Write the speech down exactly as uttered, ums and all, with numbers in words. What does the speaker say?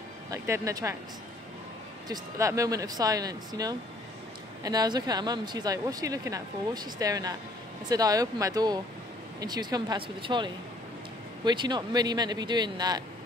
Like dead in their tracks. Just that moment of silence, you know? And I was looking at her mum, she's like, what's she looking at for? What's she staring at? I said, I opened my door and she was coming past with a trolley, which you're not really meant to be doing that.